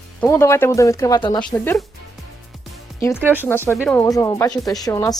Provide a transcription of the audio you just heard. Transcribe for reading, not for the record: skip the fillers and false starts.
Тому давайте будемо відкривати наш набір. І відкривши наш набір, ми можемо бачити, що у нас